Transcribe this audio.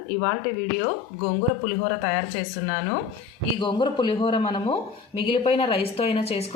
ఇవాల్టి వీడియో గోంగూర పులిహోర తయారు చేస్తున్నాను. ఈ గోంగూర పులిహోర మనము మిగిలిపోయిన రైస్తో అయినా చేసుకో.